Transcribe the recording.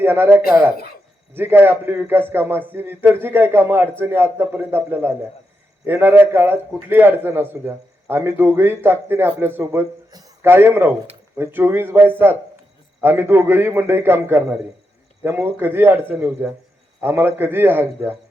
येणाऱ्या काळात जी काय आपली विकास कामं असतील, इतर जी काय कामं अडचणी आतापर्यंत आपल्याला आल्या, येणाऱ्या काळात कुठलीही अडचण असू द्या, आम्ही दोघंही ताकदीने आपल्यासोबत कायम राहू. म्हणजे 24/7 आम्ही दोघंही मंडळी काम करणारे. त्यामुळे कधीही अडचण येऊ द्या, आम्हाला कधीही हाक द्या.